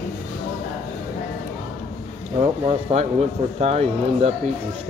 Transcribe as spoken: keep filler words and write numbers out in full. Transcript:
Well, last night we went for Italian and ended up eating.